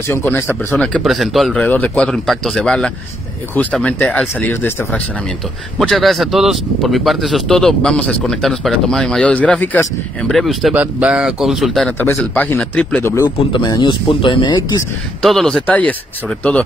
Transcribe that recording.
Con esta persona que presentó alrededor de 4 impactos de bala justamente al salir de este fraccionamiento. Muchas gracias a todos. Por mi parte eso es todo. Vamos a desconectarnos para tomar mayores gráficas. En breve usted va a consultar a través de la página www.meganews.mx todos los detalles, sobre todo.